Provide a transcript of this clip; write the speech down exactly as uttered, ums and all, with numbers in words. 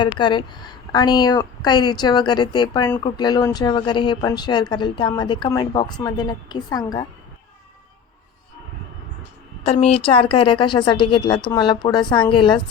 करेल आणि कैरीचे वगैरे ते पण कुठले लोणचे वगैरे हे पण शेअर करेल. त्यामध्ये कमेंट बॉक्समध्ये नक्की सांगा. तर मी चार कैऱ्या कशासाठी घेतल्या तुम्हाला पुढं सांगेलच.